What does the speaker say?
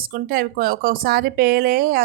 తీసుకుంటే అవి ఒక్కొక్కసారి పేలే.